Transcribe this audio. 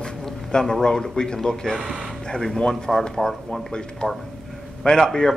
Down the road that we can look at having one fire department, one police department. May not be.